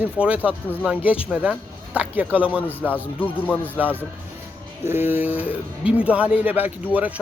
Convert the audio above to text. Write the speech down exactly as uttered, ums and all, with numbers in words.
Forvet hattınızdan geçmeden tak yakalamanız lazım, durdurmanız lazım. Ee, bir müdahaleyle belki duvara.